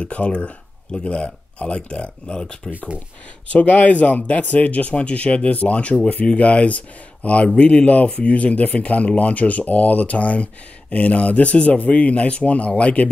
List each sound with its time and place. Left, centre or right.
0.0 s speech: left
3.5 s speech: left